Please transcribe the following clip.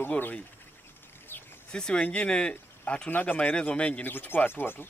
Migogoro hii. Sisi wengine hatunaga maelezo mengi, ni kuchukua hatua tu.